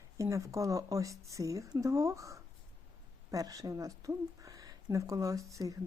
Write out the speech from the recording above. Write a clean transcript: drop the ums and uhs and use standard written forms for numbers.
І навколо ось цих двох, перший у нас тут, навколо ось цих.